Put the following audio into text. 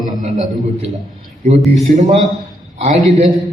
ನನ್ನಲ್ಲಿ ಅದು ಗೊತ್ತಿಲ್ಲ. ಇವತ್ತು ಈ ಸಿನಿಮಾ ಆಗಿದೆ.